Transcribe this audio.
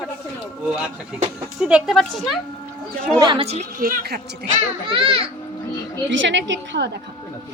ও আচ্ছা ঠিক আছে। তুই দেখতে পাচ্ছিস না? ওরে আমার ছেলে কেক খাচ্ছে, দেখ। রিশানের কেক খাওয়া দেখা।